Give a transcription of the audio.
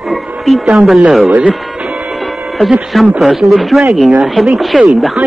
Deep down below, as if some person were dragging a heavy chain behind.